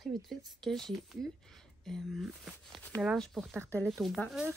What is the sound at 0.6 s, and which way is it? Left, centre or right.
Speech, centre.